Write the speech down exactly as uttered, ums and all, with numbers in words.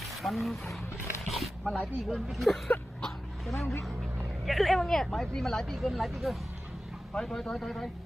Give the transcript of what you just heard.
มัน มันหลายปีเกินพี่ใช่ไหมมึงพี่ เยอะเลยมั้งเนี่ย มา เอฟ ซี มันหลายปีเกินหลายปีเกินถอยถอยถอยถอยถอย